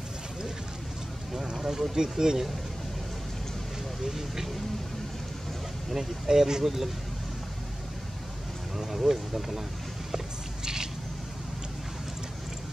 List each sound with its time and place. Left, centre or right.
1.3 s speech: centre
4.0 s speech: centre
5.9 s speech: centre
8.7 s speech: centre
10.1 s a sound: centre